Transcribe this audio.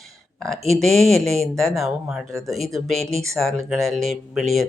ಇದೇ ಎಲೆಯಿಂದ ನಾವು ಮಾಡಿರೋದು. ಇದು ಬೇಲಿ ಸಾಲುಗಳಲ್ಲಿ ಬೆಳೆಯುತ್ತೆ.